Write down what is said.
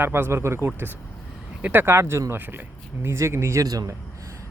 4-5 বার করে করতেছো। এটা কার জন্য আসলে? নিজের জন্যে।